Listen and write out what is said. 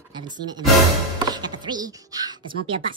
Haven't seen it in a while. Got the 3. This won't be a bust.